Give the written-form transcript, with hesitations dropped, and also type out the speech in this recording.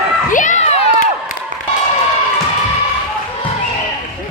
Yeah!